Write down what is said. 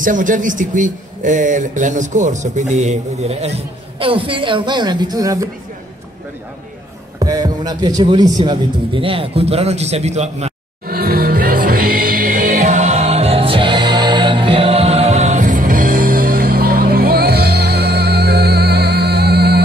Siamo già visti qui l'anno scorso, quindi come dire, è ormai un'abitudine, una bellissima, una piacevolissima abitudine, a cui però non ci si abitua mai.